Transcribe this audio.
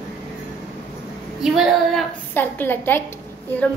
இவ்வளவுதான் circle attack. இது ரொம்ப.